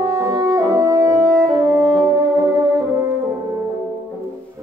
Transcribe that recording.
(no speech)